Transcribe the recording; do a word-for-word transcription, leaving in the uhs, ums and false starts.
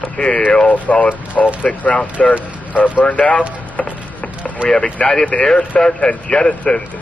Okay, all solid, all six ground starts are burned out. We have ignited the air start and jettisoned.